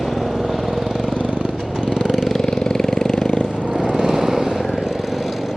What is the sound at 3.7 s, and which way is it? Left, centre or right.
Lawn mower, right.